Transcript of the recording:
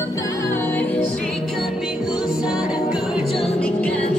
실컷 비웃어라 꼴 좋으니까.